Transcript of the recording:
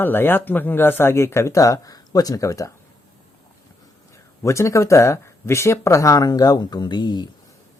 లయాత్మకంగా సాగే కవిత వచన కవిత. వచన కవిత విషయప్రధానంగా ఉంటుంది.